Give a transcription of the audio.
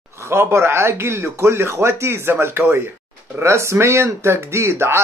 خبر عاجل لكل اخواتي الزملكاويه، رسميا تجديد عقد.